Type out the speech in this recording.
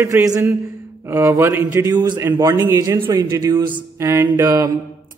Resin were introduced and bonding agents were introduced, and